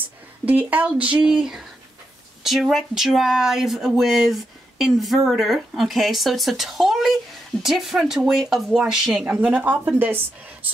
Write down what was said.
The LG DirectDrive with inverter. Okay, so it's a totally different way of washing. I'm gonna open this.